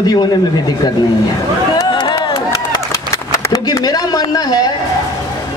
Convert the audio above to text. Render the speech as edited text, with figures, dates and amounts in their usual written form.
होने में भी दिक्कत नहीं है, क्योंकि मेरा मानना है।